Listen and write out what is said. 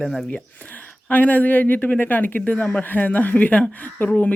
നവ്യ. അങ്ങനെ അത് കഴിഞ്ഞിട്ട് പിന്നെ കാണിക്കിട്ട് നമ്മൾ നവ്യ റൂമിൽ.